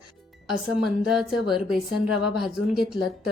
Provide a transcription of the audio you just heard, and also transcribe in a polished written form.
असं मंद आचेवर बेसन रवा भाजून घेतलात तर.